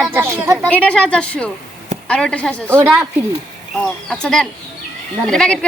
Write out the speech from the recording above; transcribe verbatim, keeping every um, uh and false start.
এটা সাড়ে চারশো আর ওটা সাড়ে চারশো। ওটা ফ্রি। ও আচ্ছা, দেন। এটা প্যাকেট।